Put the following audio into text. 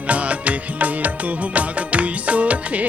না দেখলে তোমাক দুই চোখে।